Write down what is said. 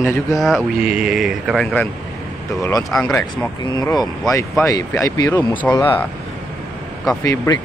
Juga, wih, keren-keren. Tuh, lounge anggrek, smoking room, wifi, VIP room, musola, coffee break.